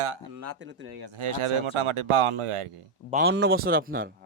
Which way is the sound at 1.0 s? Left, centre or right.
Right.